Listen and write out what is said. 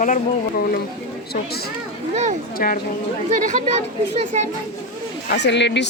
Colour બહુ pound socks 4 pound. આ છે લેડીઝ.